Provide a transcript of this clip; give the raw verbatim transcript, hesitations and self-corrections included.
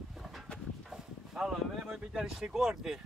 Allora, vediamo di pigliare questi cordi.